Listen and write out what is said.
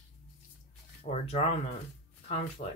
Or drama, conflict.